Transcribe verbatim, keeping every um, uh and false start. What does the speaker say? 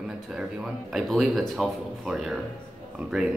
Recommend to everyone. I believe it's helpful for your brain.